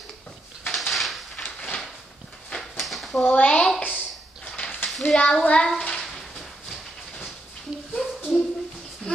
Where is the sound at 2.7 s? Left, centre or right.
Centre.